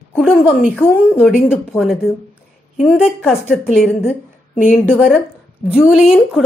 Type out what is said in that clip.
குடும்பம் மிகவும் நொடிந்து போனது. இந்த கஷ்டத்திலிருந்து மீண்டு வர ஜூலியின்